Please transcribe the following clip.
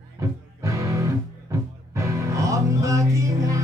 I'm backing.